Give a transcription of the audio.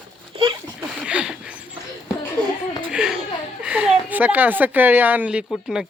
सकाळ सकाळी आणली कुठनं.